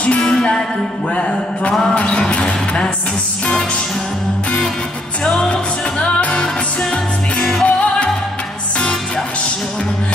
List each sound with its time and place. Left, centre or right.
0.0 s music: left
2.0 s a sound: left
5.2 s music: left
6.4 s music: centre
7.6 s music: left